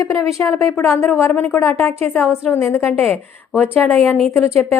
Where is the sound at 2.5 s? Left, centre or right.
Left.